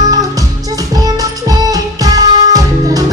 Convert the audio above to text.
Just me and my makeup.